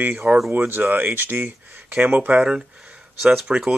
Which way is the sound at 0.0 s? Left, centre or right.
Right.